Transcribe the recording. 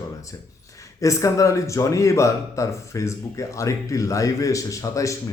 চলেছে। এসকান্দার আলী জনি এবার তার ফেসবুকে আরেকটি লাইভে এসে 27 মে।